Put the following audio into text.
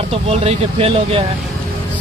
तो बोल रही कि फेल हो गया है।